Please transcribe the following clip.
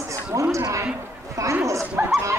One time, finalist one time.